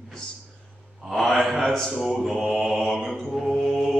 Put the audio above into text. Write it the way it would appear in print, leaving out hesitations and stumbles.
I had so long ago.